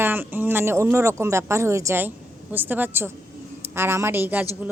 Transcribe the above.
মানে অন্যরকম ব্যাপার হয়ে যায়, বুঝতে পারছো? আর আমার এই গাছগুলো।